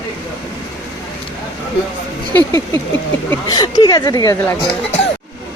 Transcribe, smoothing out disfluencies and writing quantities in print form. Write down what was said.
ঠিক আছে, ঠিক আছে, লাগবে না।